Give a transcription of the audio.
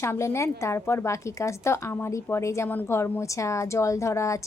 সামলে নেন, তারপর বাকি কাজ তো আমারই পড়ে, যেমন ঘর মোছা, জল ধরা।